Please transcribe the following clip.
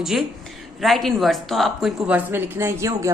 मुझे। Right in words, तो आपको इनको वर्ड्स में लिखना है। ये हो गया।